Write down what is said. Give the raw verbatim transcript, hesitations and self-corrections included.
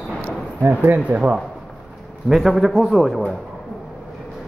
ね、フィレンツェほらめちゃくちゃ濃そうでしょこれ。